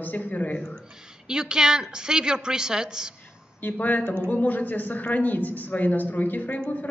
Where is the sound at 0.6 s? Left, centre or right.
Centre.